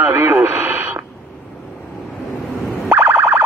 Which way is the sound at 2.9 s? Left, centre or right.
Right.